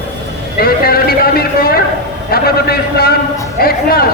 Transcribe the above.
এই 13টি দাবির পর হেফাজতে ইসলাম এক মাস।